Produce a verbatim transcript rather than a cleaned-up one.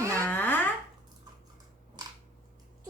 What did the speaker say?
하나.